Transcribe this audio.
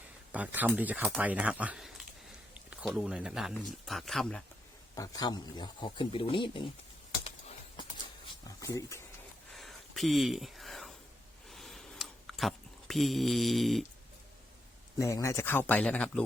ปากถ้ำที่จะเข้าไปนะครับอ่ะ ขอดูหน่อยนะด้านนี้ปากถ้ำแล้วปากถ้ำเดี๋ยวขอขึ้นไปดูนิดนึง อ่ะพี่ ครับ พี่ แดงน่าจะเข้าไปแล้วนะครับดู